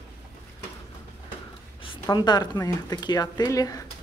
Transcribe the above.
Стандартные такие отели.